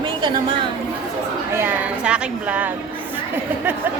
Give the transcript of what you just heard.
Tumingin ka naman. Ayan, sa aking vlog.